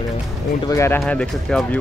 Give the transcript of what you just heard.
ऊँट वगैरह है, देख सकते हो आप व्यू।